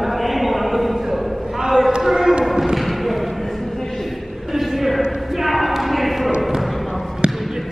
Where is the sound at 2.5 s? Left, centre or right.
Centre.